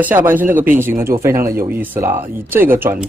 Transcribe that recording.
下半身这个变形呢，就非常的有意思啦。以这个转。